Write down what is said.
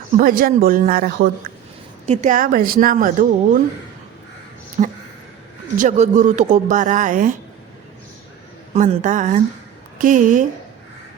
भजन बोलणार आहोत की त्या भजनामधून जगद्गुरु तुकोबाराय म्हणतात की.